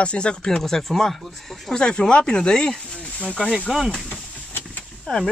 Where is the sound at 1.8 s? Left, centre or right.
Centre.